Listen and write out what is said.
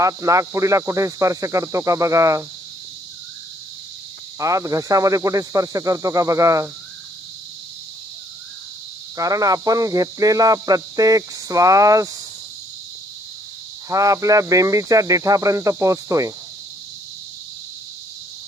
आत नाकपुडीला कुठे स्पर्श करतो का बघा. आत घशामध्ये कुठे स्पर्श करतो का बघा. कारण आपण घेतलेला प्रत्येक श्वास हा आपल्या बेंबीच्या देठापर्यंत पोहोचतोय.